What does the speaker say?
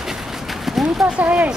本当足早い。